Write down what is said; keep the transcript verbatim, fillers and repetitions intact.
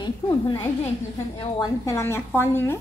Tudo, né, gente? Eu olho pela minha colinha.